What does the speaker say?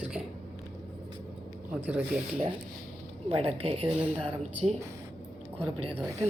வச்சுருக்கேன். 128இல் வடக்கு இதுலேருந்து ஆரம்பித்து கூரைப்படி வரைக்கும்.